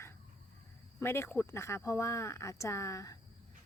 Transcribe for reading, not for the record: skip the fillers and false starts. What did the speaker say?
ไม่ได้ขุดนะคะ เพราะว่าอาจจะ